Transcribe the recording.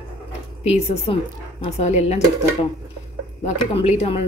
പീസസും മസാലയെല്ലാം ചേർത്താട്ടോ. ബാക്കി കംപ്ലീറ്റ് നമ്മൾ.